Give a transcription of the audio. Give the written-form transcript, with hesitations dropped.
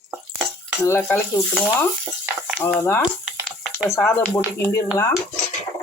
நல்லா கலக்கி விட்டுருவோம். அவ்வளோதான். இப்போ சாதம் போட்டு கிண்டிடலாம்.